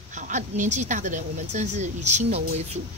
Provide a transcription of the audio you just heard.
好啊，年纪大的人，我们真的是以轻柔为主。